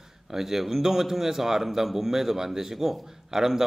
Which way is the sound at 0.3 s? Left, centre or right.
Centre.